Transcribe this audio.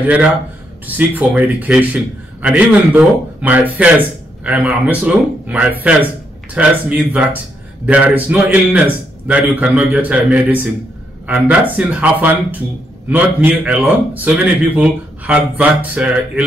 Nigeria to seek for medication. And even though my faith, I'm a Muslim, my faith tells me that there is no illness that you cannot get a medicine. And that thing happened to not me alone. So many people had that.